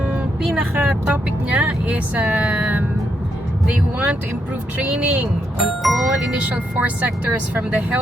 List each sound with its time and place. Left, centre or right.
0.4 s speech: centre
3.9 s speech: centre
5.5 s music: centre
6.4 s speech: centre